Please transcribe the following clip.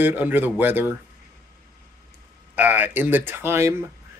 Under the weather. In the time